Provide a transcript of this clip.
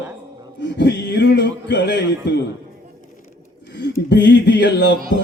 ಇರುಳು ಕಳೆಯಿತು, ಬೀದಿಯೆಲ್ಲ.